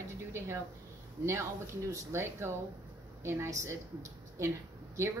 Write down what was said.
To do to help. Now all we can do is let go. And I said, and give her.